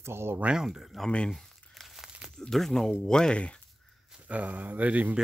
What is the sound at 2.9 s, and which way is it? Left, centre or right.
Speech, centre.